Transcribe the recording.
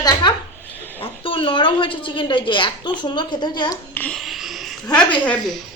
দেখা এত নরম হয়েছে চিকেনটা, যে এত সুন্দর খেতে হয়েছে, হেভি হেভি।